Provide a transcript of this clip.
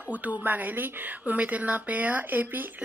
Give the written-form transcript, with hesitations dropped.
Ou tou bagay li, ou mete l nan pen an, epi.